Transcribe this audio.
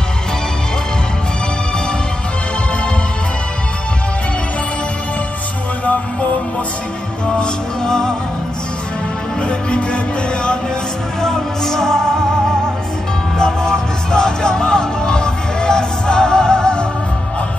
Suenan bombos y guitarras, repiquetean esperanzas, la muerte está llamando a fiesta.